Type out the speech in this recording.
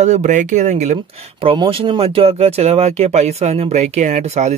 അത് ബ്രേക്ക് ചെയ്തെങ്കിലും പ്രൊമോഷനും മറ്റുമൊക്കെ ചിലവാക്കിയ പൈസ തന്നെ ബ്രേക്ക് ചെയ്യാനായിട്ട് സാധിച്ചു.